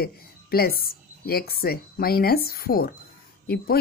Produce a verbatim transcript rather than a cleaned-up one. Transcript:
plus x minus four. இப்போ.